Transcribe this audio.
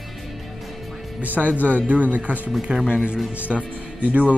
Besides doing the customer care management and stuff, you do a